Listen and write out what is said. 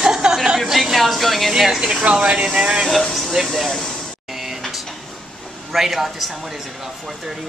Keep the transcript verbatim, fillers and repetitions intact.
Gonna be a big mouse going in there. He's gonna crawl right in there and just live there. And right about this time, what is it, about four thirty?